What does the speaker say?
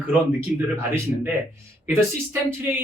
그런 느낌들을 받으시는데, 그래서 시스템.